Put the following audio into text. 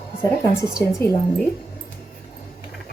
సరే, కన్సిస్టెన్సీ ఇలా ఉంది.